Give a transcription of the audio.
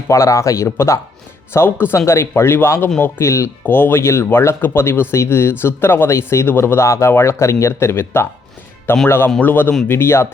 இருப்பதால் சவுக்கு சங்கரை பழிவாங்கும் நோக்கில் கோவையில் வழக்கு பதிவு செய்து சித்திரவதை செய்து வருவதாக வழக்கறிஞர் தெரிவித்தார். தமிழகம் முழுவதும் விடியா.